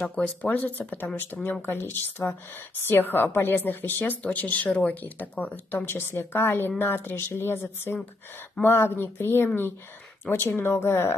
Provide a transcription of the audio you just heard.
Широко используется, потому что в нем количество всех полезных веществ очень широкий, в том числе калий, натрий, железо, цинк, магний, кремний. Очень много.